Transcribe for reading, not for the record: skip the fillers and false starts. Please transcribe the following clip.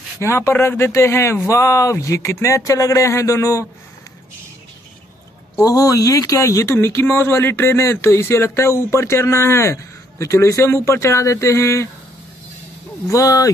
यहाँ पर रख देते हैं। वाह, ये कितने अच्छे लग रहे हैं दोनों। ओहो, ये क्या, ये तो मिकी माउस वाली ट्रेन है, तो इसे लगता है ऊपर चढ़ना है। तो चलो इसे हम ऊपर चढ़ा देते हैं। वाह।